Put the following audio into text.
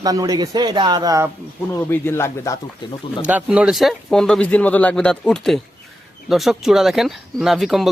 নড়ে গেছে, এটা আর 15-20 দিন লাগবে দাঁত উঠতে, নতুন দাঁত। দাঁত নড়েছে, 15-20 দিন মতো লাগবে দাঁত উঠতে। দর্শক, চূড়া দেখেন, নাভি কম্বল।